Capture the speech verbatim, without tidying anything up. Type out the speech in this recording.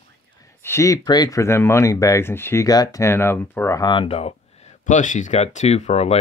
She prayed for them money bags and she got ten of them for a hondo. Plus she's got two for a